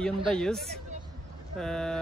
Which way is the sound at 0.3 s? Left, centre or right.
Centre.